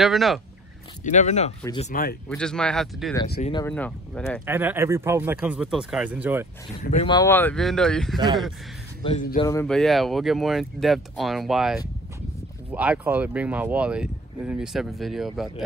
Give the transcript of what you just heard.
Never know. You never know. We just might. We just might have to do that. So you never know. But hey. And every problem that comes with those cars, enjoy. Bring my wallet, BMW. Ladies and gentlemen. But yeah, we'll get more in depth on why I call it Bring My Wallet. There's going to be a separate video about that.